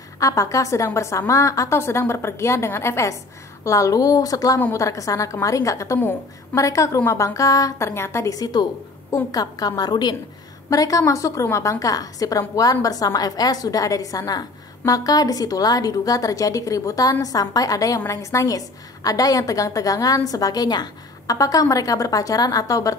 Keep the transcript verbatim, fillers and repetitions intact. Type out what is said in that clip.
Apakah sedang bersama atau sedang berpergian dengan F S. Lalu setelah memutar ke sana kemari nggak ketemu, mereka ke rumah Bangka, ternyata di situ, ungkap Kamarudin. Mereka masuk ke rumah Bangka, si perempuan bersama F S sudah ada di sana. Maka disitulah diduga terjadi keributan sampai ada yang menangis-nangis, ada yang tegang-tegangan sebagainya. Apakah mereka berpacaran atau